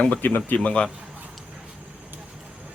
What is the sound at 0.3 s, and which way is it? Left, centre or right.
Speech, left.